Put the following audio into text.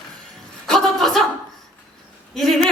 겉옷 벗어! 1인을.